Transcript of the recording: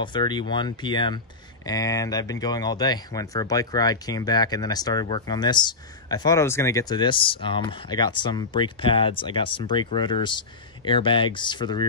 12:31 p.m. and I've been going all day. Went for a bike ride, came back, and then I started working on this. I thought I was gonna get to this. I got some brake pads, I got some brake rotors, airbags for the rear.